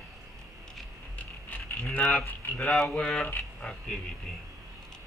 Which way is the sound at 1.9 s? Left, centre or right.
Centre.